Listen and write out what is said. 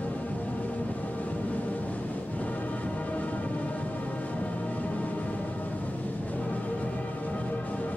(no speech)